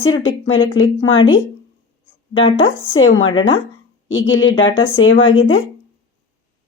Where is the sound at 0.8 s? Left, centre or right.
Left.